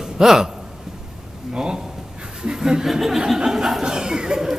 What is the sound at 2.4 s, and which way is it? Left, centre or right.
Chuckle, right.